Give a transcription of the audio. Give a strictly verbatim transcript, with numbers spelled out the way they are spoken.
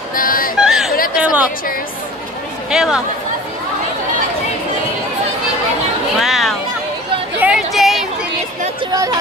Na, nagulat sa Ewa. Pictures. Ewa. Wow. Here James in his natural.